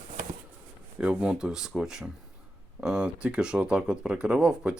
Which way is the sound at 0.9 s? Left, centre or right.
Centre.